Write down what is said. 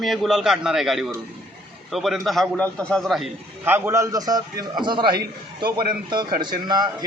मी हे गुलाल काढणार आहे गाडीवरून, तोपर्यंत हा गुलाल तसाच राहील. हा गुलाल जसा असाच राहील तोपर्यंत खडसेंना.